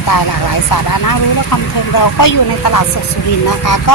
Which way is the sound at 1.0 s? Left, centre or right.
Left.